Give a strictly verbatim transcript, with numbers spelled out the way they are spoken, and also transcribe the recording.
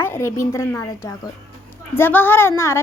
രവീന്ദ്രനാഥ ടാഗോർ. ജവഹർ എന്ന.